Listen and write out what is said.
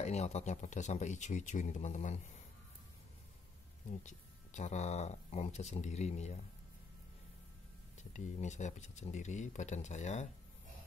Ini ototnya pada sampai hijau-hijau ini teman-teman. Ini cara memijat sendiri ini ya. Jadi ini saya pijat sendiri badan saya.